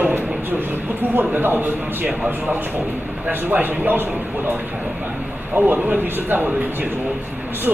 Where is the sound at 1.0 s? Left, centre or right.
Right.